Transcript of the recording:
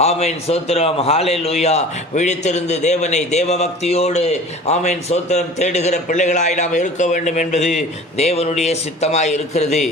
ஆமென், சோத்திரம், ஹல்லேலூயா. விழித்திருந்து தேவனை தேவபக்தியோடு, ஆமென், சோத்திரம், தேடுகிற பிள்ளைகளாய் நாம் இருக்க வேண்டும் என்பது தேவனுடைய சித்தமாய் இருக்கிறது.